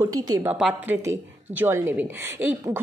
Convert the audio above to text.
ঘটিতে বা পাত্রেতে জল নেবেন। এই।